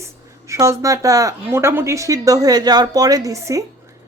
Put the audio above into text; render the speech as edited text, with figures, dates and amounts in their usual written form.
সজনাটা মোটামুটি সিদ্ধ হয়ে যাওয়ার পরে দিছি।